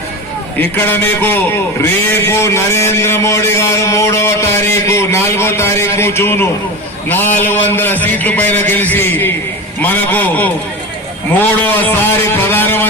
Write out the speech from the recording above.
ఇక్కడ మీకు రేపు నరేంద్ర మోడీ గారు 3వ తారీఖు, 4వ తారీఖు జూను 400 సీట్ల పైన గెలిచి మనకు మూడవసారి ప్రధానమంత్రి.